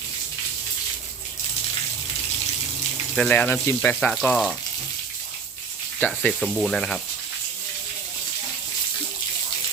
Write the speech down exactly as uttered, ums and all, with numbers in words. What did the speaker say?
เสร็จแล้วน้ำจิ้มแป๊ะซะก็ จะเสร็จสมบูรณ์แล้วนะครับ